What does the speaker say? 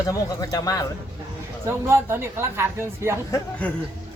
ชั่วโมงเขาก็จะมาเลย ส่งด่วน ตอนนี้กำลังขาดเครื่องเสียง.